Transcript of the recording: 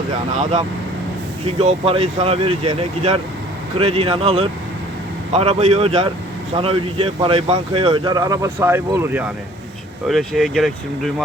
Yani adam çünkü o parayı sana vereceğine gider krediyle alır, arabayı öder, sana ödeyeceği parayı bankaya öder, araba sahibi olur yani. Hiç öyle şeye gereksinim duymaz.